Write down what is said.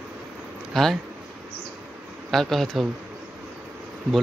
हाँ, का कहत हऊ?